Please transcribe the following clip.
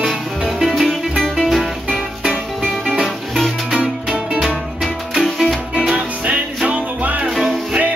Well, I'm standing on the wire road.